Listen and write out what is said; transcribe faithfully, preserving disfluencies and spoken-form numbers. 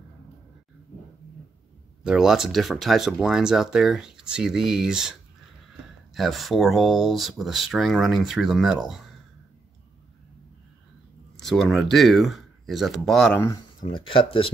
There are lots of different types of blinds out there. You can see these have four holes with a string running through the middle. So what I'm gonna do is at the bottom, I'm gonna cut this.